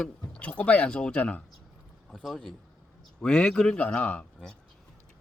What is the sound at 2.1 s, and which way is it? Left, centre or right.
Speech, centre.